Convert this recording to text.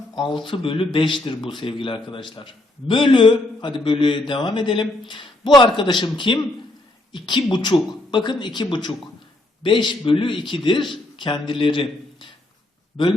6 bölü 5'tir bu sevgili arkadaşlar. Bölü, hadi bölüye devam edelim. Bu arkadaşım kim? 2,5. Bakın 2,5. 5 bölü 2'dir kendileri. Bölme.